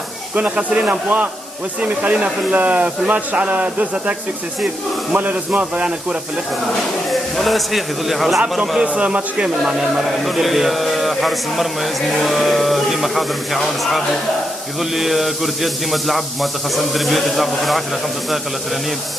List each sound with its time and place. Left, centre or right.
0.3 s a man's voice: right
1.8 s speech: right
2.5 s a man's voice: right
7.1 s mantra: centre
8.8 s a man's voice: right
9.7 s mantra: centre